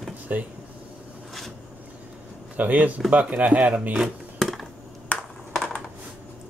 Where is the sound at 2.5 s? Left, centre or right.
Right.